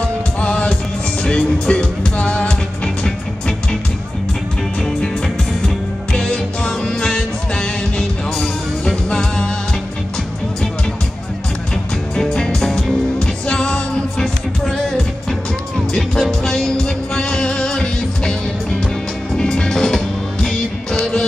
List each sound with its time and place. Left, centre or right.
0.4 s music: centre
4.8 s music: centre
12.2 s music: centre
15.9 s music: centre